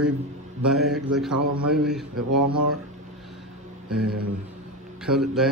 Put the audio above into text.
Bag, they call them maybe, at Walmart, and cut it down.